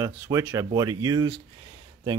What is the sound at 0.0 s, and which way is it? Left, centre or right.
Speech, centre.